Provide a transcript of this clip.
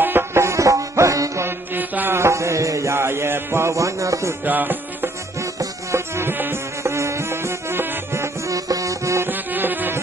कौन दिशा से आए पवन सुत।